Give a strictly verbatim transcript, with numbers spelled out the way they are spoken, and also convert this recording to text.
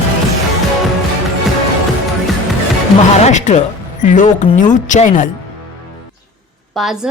Maharashtra Lok news channel. Pazar.